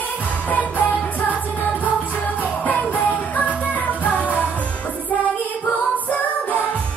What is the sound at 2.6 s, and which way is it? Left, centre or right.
Music, left.